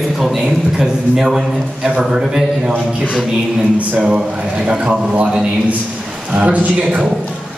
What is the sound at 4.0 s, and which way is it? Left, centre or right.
A man's voice, centre.